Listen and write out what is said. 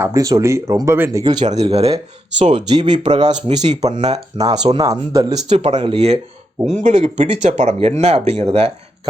அப்படின்னு சொல்லி ரொம்பவே நெகிழ்ச்சி அடைஞ்சிருக்காரு. So GV Prakash music பண்ண நான் சொன்ன அந்த லிஸ்ட்டு படங்களையே உங்களுக்கு பிடித்த படம் என்ன அப்படிங்கிறத.